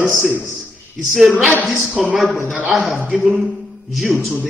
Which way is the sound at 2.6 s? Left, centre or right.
Centre.